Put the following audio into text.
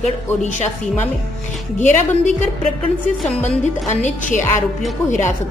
ओडिशा सीमा में घेराबंदी कर प्रकरण से संबंधित अन्य 6 आरोपियों को हिरासत।